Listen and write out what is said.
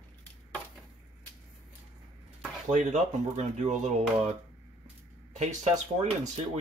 Plate it up, and we're going to do a little taste test for you and see what we